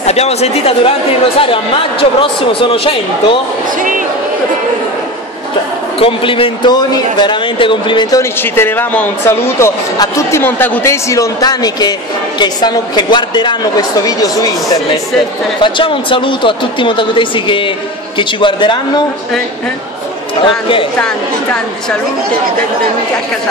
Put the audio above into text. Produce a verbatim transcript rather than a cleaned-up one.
Abbiamo sentita durante il rosario, a maggio prossimo sono cento? Sì. Complimentoni, veramente complimentoni, ci tenevamo a un saluto a tutti i montacutesi lontani che, che, stanno, che guarderanno questo video su internet. Sì, sì, sì. Facciamo un saluto a tutti i montacutesi che, che ci guarderanno. Eh, eh. Tanti, okay. Tanti, tanti saluti e benvenuti a casa.